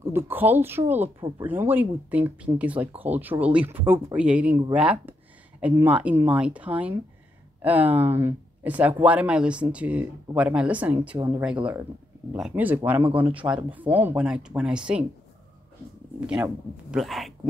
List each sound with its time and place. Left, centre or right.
0.0 s speech: centre
16.2 s speech: centre